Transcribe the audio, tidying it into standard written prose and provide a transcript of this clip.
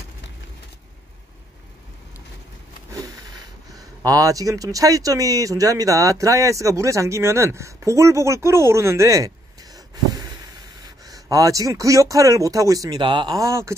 아, 지금 좀 차이점이 존재합니다. 드라이아이스가 물에 잠기면은 보글보글 끓어오르는데, 아, 지금 그 역할을 못하고 있습니다. 아, 그